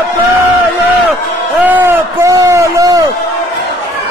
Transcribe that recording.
Apollo! Apollo!